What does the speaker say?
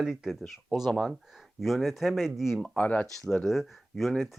Özellikledir. O zaman yönetemediğim araçları yönet.